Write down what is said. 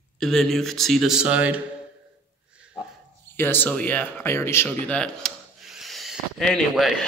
And then you can see this side. Yeah, so yeah, I already showed you that. Anyway.